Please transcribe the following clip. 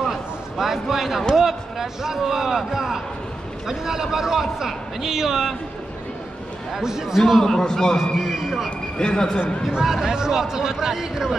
Спокойно. Оп, хорошо. Да не надо бороться. На нее. Минута прошла. Без оценки. Не надо Хорошо, бороться, ты проигрываешь.